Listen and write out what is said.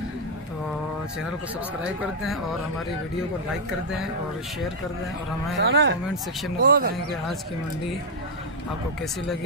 तो चैनल को सब्सक्राइब करते हैं और हमारी वीडियो को लाइक कर दें और शेयर कर दें और हमें कमेंट सेक्शन में बताएं कि आज की मंडी आपको कैसी लगी।